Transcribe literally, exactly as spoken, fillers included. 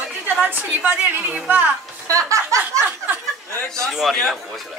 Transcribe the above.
就叫他去理发店理理发。希望你能火起来。